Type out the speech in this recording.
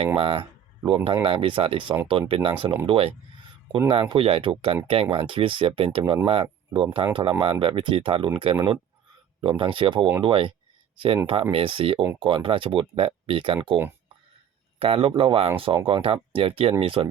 งมา รวมทั้งนางปีศาจอีกสองตนเป็นนางสนมด้วย ขุนนางผู้ใหญ่ถูกกลั่นแกล้งประหารชีวิตเสียเป็นจำนวนมาก รวมทั้งทรมานแบบวิธีทารุณเกินมนุษย์ รวมทั้งเชื้อพระวงศ์ด้วย เช่น พระมเหสีองค์ก่อนพระราชบุตรและปีกันกง การรบระหว่างสองกองทัพเตียวเจี้ยนมีส่วน